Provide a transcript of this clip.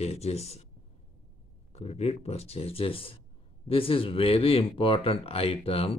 Credit purchases. This is very important item.